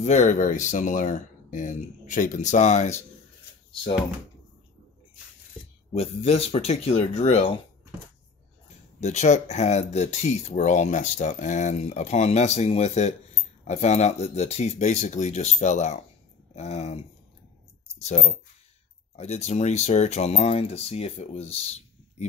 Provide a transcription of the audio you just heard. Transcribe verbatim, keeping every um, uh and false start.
Very, very similar in shape and size. So with this particular drill, the chuck had the teeth were all messed up, and upon messing with it, I found out that the teeth basically just fell out. Um, so I did some research online to see if it was